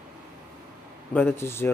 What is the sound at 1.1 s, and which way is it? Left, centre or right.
Speech, centre.